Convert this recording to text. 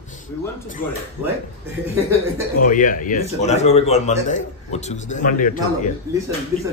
We went to Gorée, right? Oh yeah. Oh, that's where we're going Monday or Tuesday? Monday or Tuesday. Yeah. Listen.